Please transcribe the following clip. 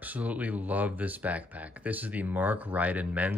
Absolutely love this backpack. This is the Mark Ryden men's